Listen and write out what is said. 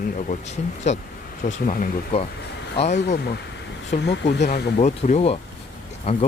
하려고 진짜 조심하는 것과, 아이고 뭐 술 먹고 운전하는 거 뭐 두려워, 안.